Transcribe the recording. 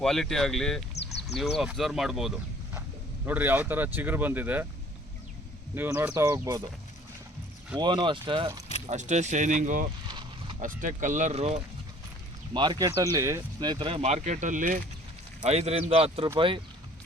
Quality ಆಗಲಿ ನೀವು observe ಮಾಡ್ಬೋದು. ನೋಡ್ರಿ, ಯಾವ ಥರ ಚಿಗುರು ಬಂದಿದೆ, ನೀವು ನೋಡ್ತಾ ಹೋಗ್ಬೋದು. ಹೂವನೂ ಅಷ್ಟೇ, ಅಷ್ಟೇ ಶೈನಿಂಗು, ಅಷ್ಟೇ ಕಲ್ಲರು. ಮಾರ್ಕೆಟಲ್ಲಿ ಸ್ನೇಹಿತರೆ, ಮಾರ್ಕೆಟಲ್ಲಿ 5ರಿಂದ 10 ರೂಪಾಯಿ.